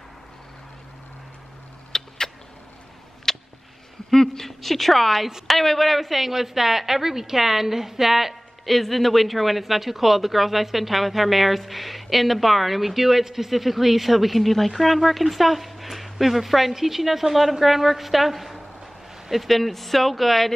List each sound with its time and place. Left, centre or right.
1.9 s a sound: centre
4.1 s a woman's voice: centre
8.6 s speech: centre